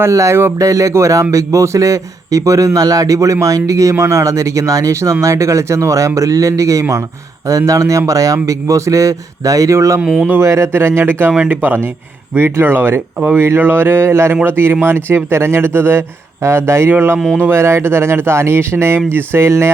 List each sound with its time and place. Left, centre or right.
0.0 s a man's voice: right
0.3 s a man's voice: right
10.0 s speech: centre
10.4 s speech: right
10.7 s speech: right
11.0 s speech: right
14.4 s speech: right
16.9 s speech: right
17.5 s speech: right